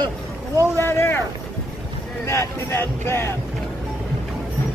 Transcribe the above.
Blow that air in that van.